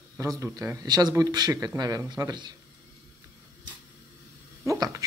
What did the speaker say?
Раздутая. И сейчас будет пшикать, наверное, смотрите. Ну так,